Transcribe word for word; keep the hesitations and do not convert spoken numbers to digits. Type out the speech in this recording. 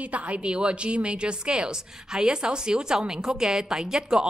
大調啊，G major scales 係一首小奏鳴曲嘅第一個。